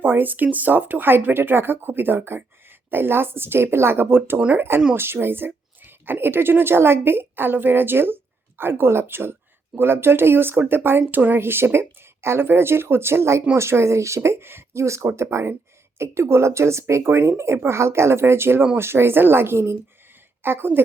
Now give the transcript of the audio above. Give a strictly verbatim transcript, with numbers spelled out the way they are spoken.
পরে skin soft ও hydrated রাখা খুবই দরকার, তাই লাস্ট স্টেপে লাগাবো toner and moisturiser. And এটার জন্য যা লাগবে, aloe vera gel আর গোলাপ জল। গোলাপ জলটা ইউজ করতে পারেন টোনার হিসেবে, aloe vera gel হচ্ছে লাইট ময়শ্চারাইজার হিসেবে ইউজ করতে পারেন। একটু গোলাপ জল স্প্রে করে নিন, এরপর হালকা aloe vera gel বা ময়শ্চারাইজার লাগিয়ে নিন। এখন।